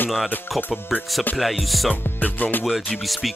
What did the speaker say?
Know how the copper brick supply you some. The wrong words you be speaking.